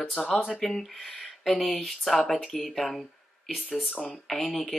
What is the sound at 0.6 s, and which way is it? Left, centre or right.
Speech, centre.